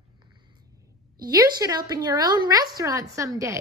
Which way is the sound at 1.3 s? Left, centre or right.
Centre.